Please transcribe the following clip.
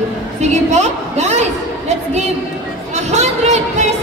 Sige po, guys, let's give 100%